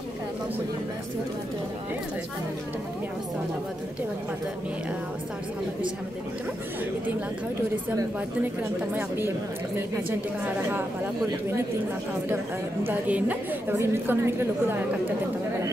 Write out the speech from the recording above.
මම මුලින්ම ස්තුතිවන්ත වෙනවා ජජ් පැනල් එකට මට මේ අවස්ථාව ලබා දුන්නට. ඒ වගේම අද මේ අවස්ථාවට සහභාගී වෙච්ච හැම දෙනෙක්ටම. ඉතින් ලංකාවේ ටූරිසම් වර්ධනය කරන්න තමයි අපි මේ පැජන්ට් එක හරහා බලාපොරොත්තු වෙන්නේ. ඉතින් ලංකාවට මුදල් ගේන්න, ඒ වගේම ඉකොනොමි එකට ලොකු දායකත්වයක් දෙන්න තමයි.